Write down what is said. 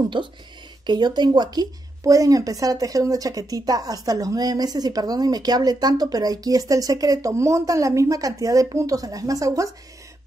Puntos que yo tengo aquí, pueden empezar a tejer una chaquetita hasta los 9 meses. Y perdónenme que hable tanto, pero aquí está el secreto. Montan la misma cantidad de puntos en las mismas agujas.